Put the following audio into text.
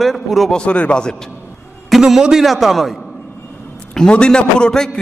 পুরো বছরের বাজেট। কিন্তু মদিনা তা নয়, মদিনা পুরোটাই।